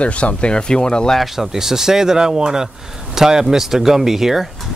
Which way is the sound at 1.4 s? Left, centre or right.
Centre.